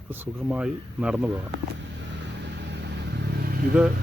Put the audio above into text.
സുഖമായി നടന്നു പോകാം. ഇത്.